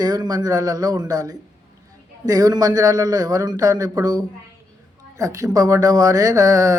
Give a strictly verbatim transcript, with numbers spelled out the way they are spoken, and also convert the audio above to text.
దేవుని మందిరాలలో ఉండాలి. దేవుని మందిరాలలో ఎవరు ఉంటారు ఇప్పుడు? రక్షింపబడ్డవారే.